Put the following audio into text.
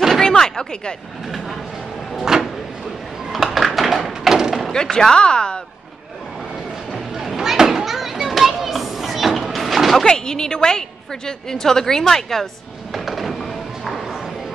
To the green light. Okay, good. Good job. Okay, you need to wait for just until the green light goes.